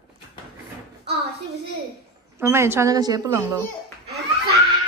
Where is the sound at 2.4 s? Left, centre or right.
Centre.